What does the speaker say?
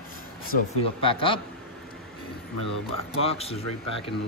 So if we look back up, my little black box is right back in the